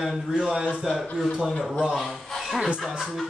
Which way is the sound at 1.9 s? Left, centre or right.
Centre.